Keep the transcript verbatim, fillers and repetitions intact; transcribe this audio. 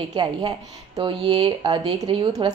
लेके आई है। तो ये देख रही हूँ थोड़ा।